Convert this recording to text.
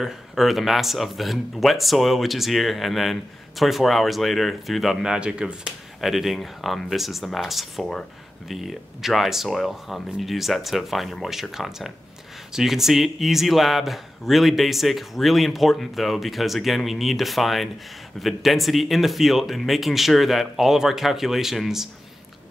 Or the mass of the wet soil, which is here, and then 24 hours later, through the magic of editing, this is the mass for the dry soil, and you'd use that to find your moisture content. So you can see easy lab, really basic, really important though, because again, we need to find the density in the field and making sure that all of our calculations